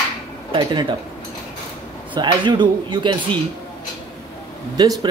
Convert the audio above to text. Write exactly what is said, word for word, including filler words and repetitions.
Tighten it up. So as you do, you can see this.